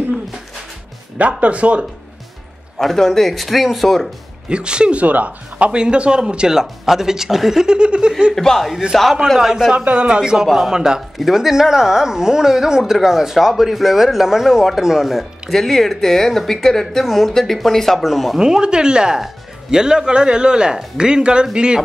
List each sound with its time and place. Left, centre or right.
1.1 s speech: right
2.8 s speech: centre
4.5 s speech: right
5.0 s speech: right
5.7 s speech: right
8.4 s speech: centre
9.4 s speech: centre
9.8 s speech: right
10.3 s speech: centre
11.0 s speech: centre
15.5 s speech: centre
18.4 s speech: centre